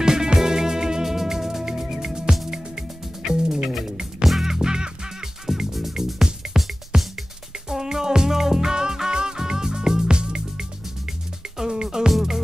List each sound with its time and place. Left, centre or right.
0.0 s music: centre
4.6 s music: centre
5.5 s music: centre
6.2 s music: centre